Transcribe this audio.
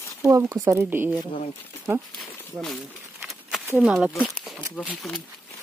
Ua bo kwchari di ero. Ha? Tei mala thik.